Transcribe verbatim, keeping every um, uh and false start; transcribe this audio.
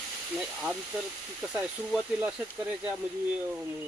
नाही, अंतर ती कसं आहे, सुरुवातीला शेतकऱ्याच्या म्हणजे अं,